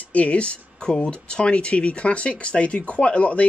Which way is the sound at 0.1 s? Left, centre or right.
Left.